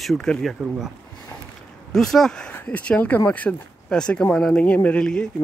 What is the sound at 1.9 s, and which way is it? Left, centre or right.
Speech, centre.